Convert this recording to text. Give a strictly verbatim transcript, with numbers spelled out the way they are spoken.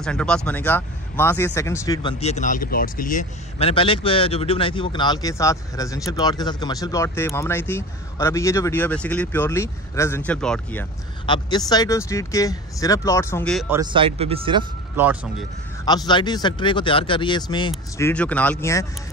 Centre पास बनेगा, वहाँ से ये सेकंड स्ट्रीट बनती है कनाल के प्लॉट्स के लिए। मैंने पहले एक जो वीडियो बनाई थी वो कनाल के साथ रेजिडेंशियल प्लॉट के साथ कमर्शियल प्लॉट थे, वहाँ बनाई थी, और अभी ये जो वीडियो है basically purely residential plot की है। अब इस साइड पे स्ट्रीट के सिर्फ प्लॉट्स होंगे और इस साइड पे भी सिर्फ प्लॉट्स होंगे। अब सोसाइटी सेक्टर ए को तैयार कर रही है, इसमें स्ट्रीट जो कनाल की हैं।